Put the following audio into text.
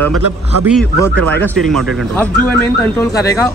मतलब हब ही वर्क करवाएगा steering mounted control. Hub जो है मेन कंट्रोल करेगा।